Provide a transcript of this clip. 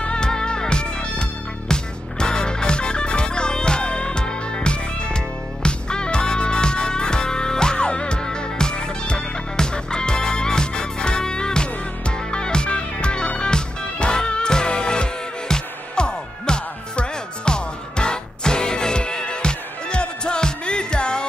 All my friends on TV. They never turn me down.